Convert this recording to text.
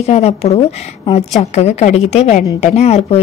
కాదు అప్పుడు చక్కగా కడిగితే వెంటనే ఆరిపోయి.